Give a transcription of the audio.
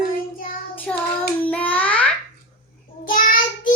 Sonra geldi.